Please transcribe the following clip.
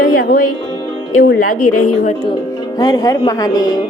રહ્યા હોય એવું લાગી રહ્યું હતું. હર હર મહાદેવ.